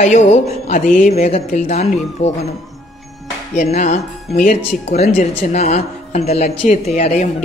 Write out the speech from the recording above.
அதே வேகத்தில் தான் நீ போகணும். ஏன்னா முயற்சி குறைஞ்சிருச்சுன்னா அந்த லட்சியத்தை அடைய முடியும்.